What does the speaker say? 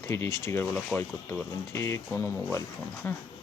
3D স্টিকারগুলো ক্রয় করতে পারবেন যে কোনো মোবাইল ফোন। হ্যাঁ।